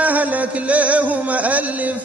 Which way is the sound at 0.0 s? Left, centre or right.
Right.